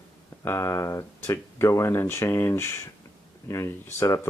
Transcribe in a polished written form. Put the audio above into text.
To go in and change, you set up the